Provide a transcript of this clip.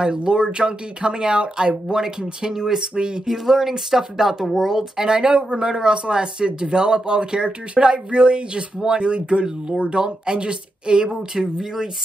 My lore junkie coming out. I want to continuously be learning stuff about the world. And I know Ramona Russell has to develop all the characters, but I really just want really good lore dump and just able to really